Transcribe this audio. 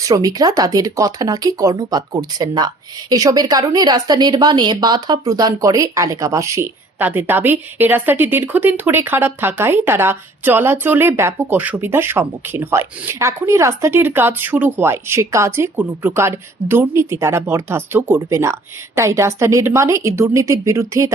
শ্রমিকরা তাদের কথা নাকি কর্ণপাত করছেন না। এসবের কারণে রাস্তা নির্মাণে বাধা প্রদান করে এলাকাবাসী। তাদের দাবি, এই রাস্তাটি দীর্ঘদিন ধরে খারাপ থাকায় তারা চলাচলে ব্যাপক অসুবিধার সম্মুখীন হয়। এখনই রাস্তাটির কাজ শুরু হওয়ায় সে কাজে কোনো প্রকার দুর্নীতি তারা বরদাস্ত করবে না। তাই রাস্তা নির্মাণে এই দুর্নীতির বিরুদ্ধে।